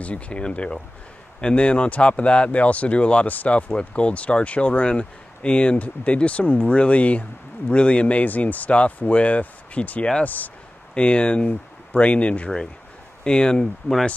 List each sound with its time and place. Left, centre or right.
0.0 s speech: left
11.0 s speech: left